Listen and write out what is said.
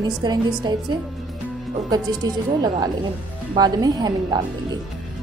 Finish करेंगे इस type से और कच्ची स्टिच जो लगा लेंगे, बाद में हेमिंग डाल देंगे।